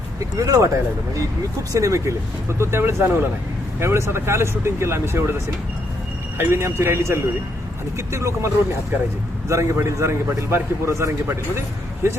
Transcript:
एक वेगळं वाटायला लागलं. म्हणजे मी खूप सिनेमे केले, पण तो त्यावेळेस जाणवला नाही. त्यावेळेस आता कालच शूटिंग केलं आम्ही शेवटचा सीन. हायवेने आमची रॅली चालली होती आणि कित्येक लोक मला रोडने हात करायचे, जरांगे पाटील, जरांगे पाटील, बारकी पोरं जरांगे पाटील. म्हणजे हे जे.